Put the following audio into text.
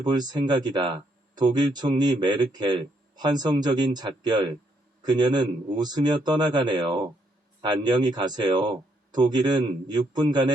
볼 생각이다. 독일 총리 메르켈, 환성적인 작별. 그녀는 웃으며 떠나가네요. 안녕히 가세요. 독일은 6분간의